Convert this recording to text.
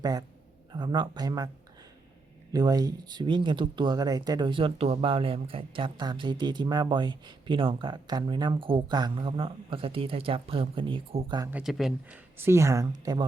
8 นะครับเนาะไผมัก หรือว่าสิวิ่งกันทุกตัวก็ได้ แต่โดยส่วนตัวบ่าวแหลมก็จับตามสถิติที่มาบ่อย พี่น้องก็กันไว้นำคู่กลางนะครับเนาะปกติถ้าจับเพิ่มขึ้นอีกคู่กลางก็จะเป็น4หางแต่บ่าว